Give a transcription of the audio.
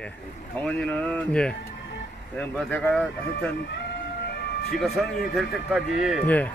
동원이는 예. 뭐 내가 하여튼 지가 성인이 될 때까지 예.